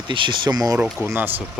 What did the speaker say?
2007 року у нас.